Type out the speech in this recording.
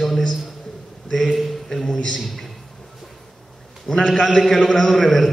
Del municipio. Un alcalde que ha logrado revertir.